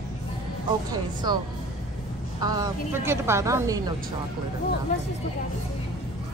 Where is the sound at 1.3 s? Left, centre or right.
Centre.